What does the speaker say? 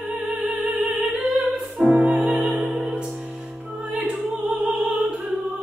Im Feld bei dunkler.